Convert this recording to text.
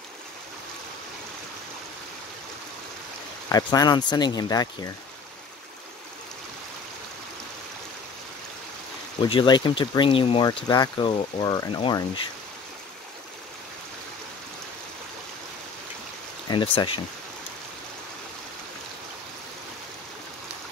I plan on sending him back here. Would you like him to bring you more tobacco or an orange? End of session.